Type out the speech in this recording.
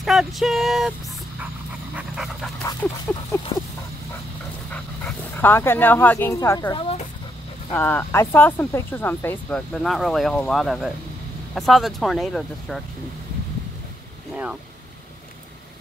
Got chips. Tonka, no hugging, Tucker. I saw some pictures on Facebook, but not really a whole lot of it. I saw the tornado destruction. Yeah.